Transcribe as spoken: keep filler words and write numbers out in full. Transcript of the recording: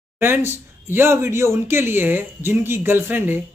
Friends, यह video उनके लिए है जिनकी गर्लफ्रेंड है।